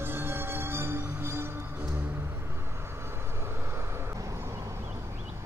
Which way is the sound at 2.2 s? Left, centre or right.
Right.